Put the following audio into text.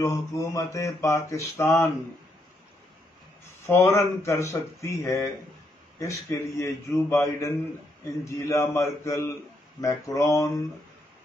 जो हुकूमत पाकिस्तान फौरन कर सकती है, इसके लिए Joe Biden, Angela Merkel, Macron।